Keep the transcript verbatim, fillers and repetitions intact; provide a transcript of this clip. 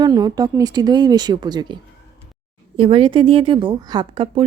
জন্য টক মিষ্টি দই বেশি উপযোগী। এবার এতে দিয়ে দেব হাফ কাপ।